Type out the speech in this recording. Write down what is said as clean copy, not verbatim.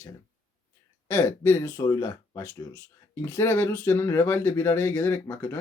Evet, birinci soruyla başlıyoruz. İngiltere ve Rusya'nın Reval'de bir araya gelerek Makedonya